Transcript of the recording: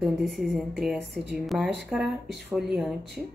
Tô indecisa entre essa de máscara esfoliante.